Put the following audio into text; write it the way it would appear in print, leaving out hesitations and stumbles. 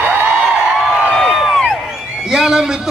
ఇవాళ.